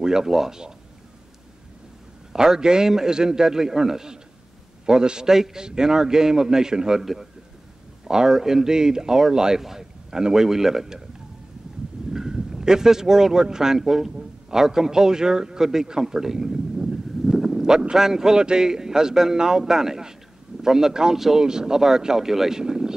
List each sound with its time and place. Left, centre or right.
0.0 s speech: centre
2.3 s speech: centre
12.1 s speech: centre